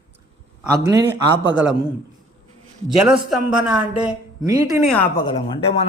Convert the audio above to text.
అగ్నిని ఆపగలము. జలస్తంభన అంటే నీటిని ఆపగలము. అంటే మనం